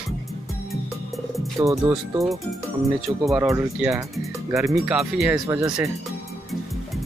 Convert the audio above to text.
तो दोस्तों हमने चोकोबार ऑर्डर किया है। गर्मी काफ़ी है, इस वजह से।